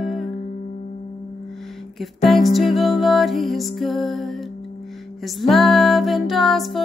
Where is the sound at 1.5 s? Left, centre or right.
Centre.